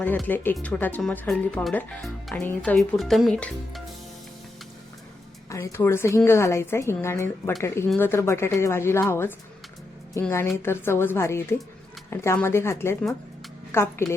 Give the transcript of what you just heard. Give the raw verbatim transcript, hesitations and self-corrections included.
घातले एक छोटा चमच हळदी पावडर आणि चवीपुरतं मीठ आणि थोडंसं हिंग घालायचं आहे. हिंगाने बटाटे, हिंग तर बटाट्याच्या भाजीला हवंच, हिंगाने तर चवच भारी येते. आणि त्यामध्ये घातले आहेत मग काप केले.